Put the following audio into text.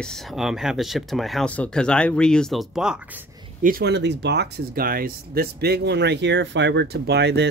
Have it shipped to my house, so because I reuse those boxes. Each one of these boxes, guys, this big one right here, if I were to buy this